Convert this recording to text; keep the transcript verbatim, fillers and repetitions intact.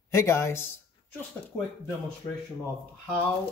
Hey guys, just a quick demonstration of how